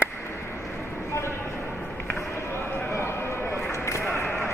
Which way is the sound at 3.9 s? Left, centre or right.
Left.